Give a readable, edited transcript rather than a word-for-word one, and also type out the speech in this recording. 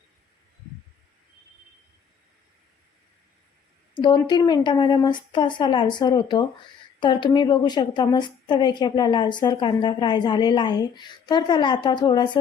2-3 मिनटामध्ये मस्त असा लालसर होतो. तर तुम्ही बघू शकता मस्तपैकी आपला लालसर कांदा फ्राय झालेला आहे. तर त्याला आता थोडंसं.